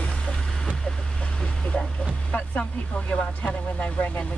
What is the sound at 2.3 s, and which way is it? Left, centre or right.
Speech, left.